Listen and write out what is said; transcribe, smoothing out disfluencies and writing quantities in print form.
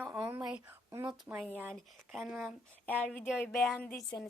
Olmayı unutmayın yani. Kanalım eğer videoyu beğendiyseniz.